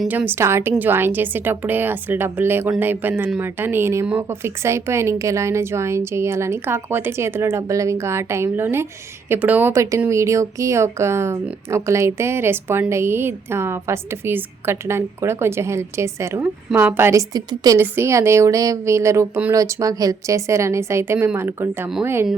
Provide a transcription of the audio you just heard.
కొంచెం starting join చేసేటప్పుడే అసలు డబ్బులు లేకుండా అయిపోయిందనమాట. నేనేమో ఒక ఫిక్స్ అయిపోయాను ఇంకెలా అయినా జాయిన్ చేయాలని. కాకపోతే చేతిలో డబ్బులు అవి ఇంకా ఆ టైంలోనే ఎప్పుడో పెట్టిన వీడియోకి ఒకరైతే రెస్పాండ్ అయ్యి ఫస్ట్ ఫీజు కట్టడానికి కూడా కొంచెం హెల్ప్ చేశారు. మా పరిస్థితి తెలిసి ఆ దేవుడే వీళ్ళ రూపంలో వచ్చి మాకు హెల్ప్ చేశారు అనేసి అయితే మేము అనుకుంటాము. అండ్.